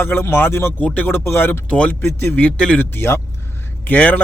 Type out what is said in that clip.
മാധ്യമ കൂട്ടിക്കൊടുപ്പുകാരും തോൽപ്പിച്ച് വീട്ടിലിരുത്തിയ കേരള.